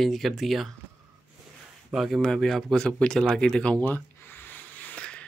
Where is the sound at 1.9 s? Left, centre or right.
Centre.